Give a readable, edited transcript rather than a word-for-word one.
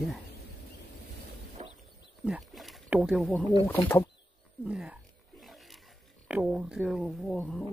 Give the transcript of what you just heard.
ចូលទៀតបងប្អូនអូធំធំចូលទៀតបងប្អូន។